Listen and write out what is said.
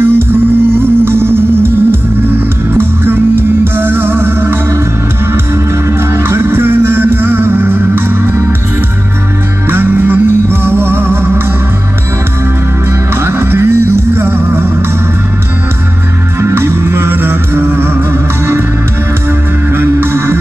Ku kembara berkelana dan membawa hati duka. Di manakah kan